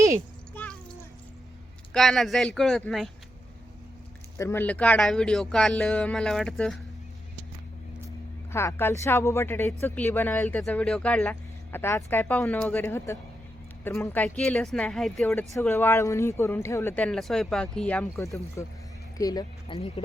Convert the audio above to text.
कानात जाईल कळत नाही. तर म्हणलं काढा व्हिडिओ. काल मला वाटतं हा काल शाबू बटाटे चकली बनवायला त्याचा व्हिडिओ काढला. आता आज काय पाहुणं वगैरे होतं तर मग काय केलंच नाही. हाय तेवढंच सगळं वाळवून ही करून ठेवलं त्यांना, स्वयंपाक ही अमकं तमकं केलं आणि इकडं.